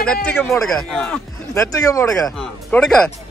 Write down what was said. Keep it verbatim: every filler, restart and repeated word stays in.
നെറ്റിക്ക് കൊടുക്ക, നെറ്റിക്ക് കൊടുക്ക, കൊടുക്ക.